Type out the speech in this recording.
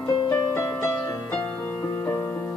(no speech)